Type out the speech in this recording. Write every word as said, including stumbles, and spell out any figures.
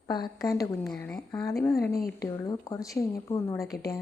പാക്കാന്റെ കുഞ്ഞാണ്. ആദ്യമേ ഒരെണ്ണേ കിട്ടിയുള്ളൂ. കുറച്ച് കഴിഞ്ഞപ്പോൾ ഒന്നുകൂടെ കിട്ടി.